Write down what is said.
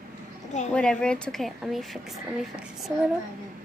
Whatever, it's okay. Let me fix this a little.